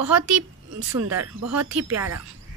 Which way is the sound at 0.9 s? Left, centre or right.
Right.